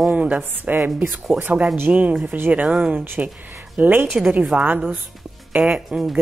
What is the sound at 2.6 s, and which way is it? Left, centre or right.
Speech, centre.